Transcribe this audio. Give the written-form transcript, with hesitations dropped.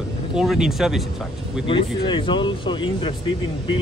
Already in service, in fact, with the Greece is also interested in